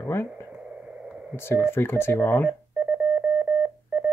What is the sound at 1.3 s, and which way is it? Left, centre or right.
Speech, left.